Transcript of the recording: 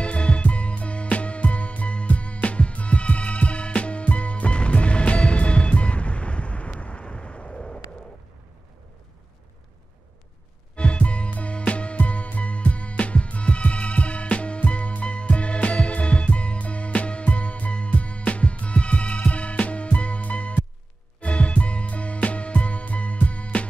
(no speech)